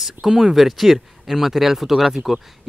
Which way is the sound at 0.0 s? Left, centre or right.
Centre.